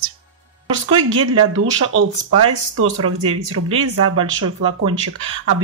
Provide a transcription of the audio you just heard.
Мужской гель для душа Old Spice 149 рублей за большой флакончик.